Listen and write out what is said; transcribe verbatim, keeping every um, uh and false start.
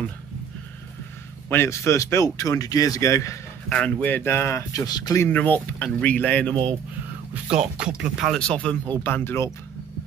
When it was first built two hundred years ago, and we're now just cleaning them up and relaying them all. We've got a couple of pallets of them all banded up.